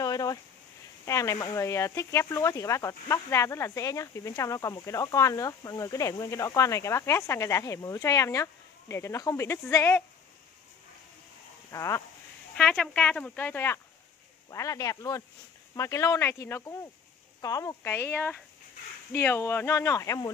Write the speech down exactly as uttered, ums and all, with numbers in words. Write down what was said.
Chơi thôi. Cái hàng này mọi người thích ghép lũa thì các bác có bóc ra rất là dễ nhá, vì bên trong nó còn một cái đõ con nữa. Mọi người cứ để nguyên cái đõ con này các bác ghép sang cái giá thể mới cho em nhá, để cho nó không bị đứt rễ. Đó, hai trăm k cho một cây thôi ạ. Quá là đẹp luôn. Mà cái lô này thì nó cũng có một cái điều nho nhỏ em muốn.